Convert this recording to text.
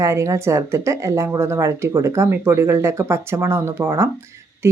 കാര്യങ്ങൾ ചേർത്തിട്ട് എല്ലാം കൂടെ ഒന്ന് വഴറ്റി കൊടുക്കാം. ഈ പൊടികളുടെയൊക്കെ പച്ചമണം ഒന്ന് പോകണം. തീ